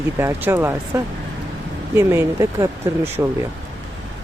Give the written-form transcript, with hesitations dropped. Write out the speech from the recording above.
Gider çalarsa yemeğini de kaptırmış oluyor.